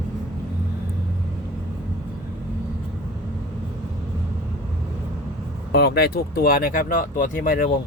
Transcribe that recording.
ออกได้ทุกตัวนะครับเนาะตัวที่ไม่ได้วง